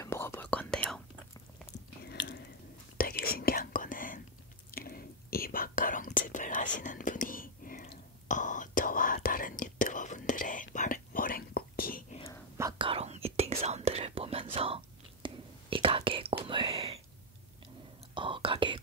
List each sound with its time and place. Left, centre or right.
0.0 s whispering: centre
2.0 s biting: left
3.0 s whispering: left
12.5 s whispering: centre
18.1 s whispering: centre